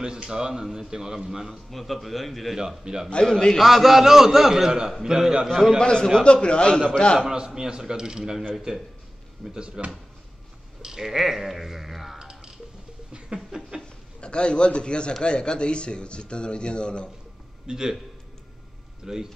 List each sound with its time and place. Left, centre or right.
0.0 s a man's voice: right
1.7 s a man's voice: centre
2.8 s a man's voice: centre
3.3 s a man's voice: centre
3.5 s a man's voice: centre
5.8 s speech: centre
7.2 s a man's voice: centre
9.4 s speech: centre
10.8 s speech: centre
13.1 s a sound: centre
14.2 s speech: left
17.6 s a man's voice: centre
19.1 s a man's voice: centre